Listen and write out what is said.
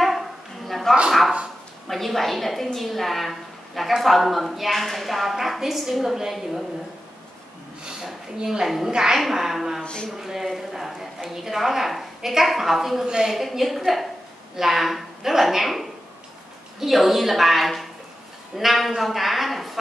Là có học mà như vậy là tất nhiên là cái phần mà Giang phải cho practice finger play nhiều hơn nữa. Đó, tất nhiên là những cái mà finger play, tức là tại vì cái đó là cái cách mà học finger play cách nhất đó là rất là ngắn. Ví dụ như là bài năm con cá nè.